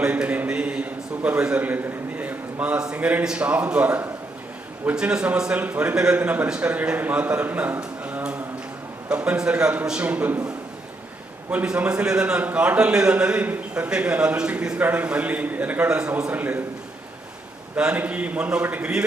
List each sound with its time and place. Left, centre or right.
0.0 s a man's voice: centre
9.0 s a man's voice: centre
11.5 s a man's voice: centre
14.8 s a man's voice: right
17.7 s a man's voice: right